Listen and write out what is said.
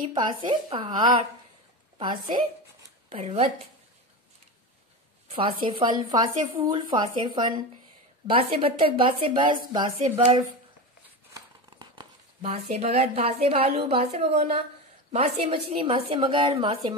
पा से पहाड़, पा से पर्वत। फा से फल, फा से फूल, फा से फन, बा से बत्तख, बा से बस, बा से बर्फ, भा से भगत, भा से भालू, भा से भगोना, मा से मछली, मा से मगर, मा से।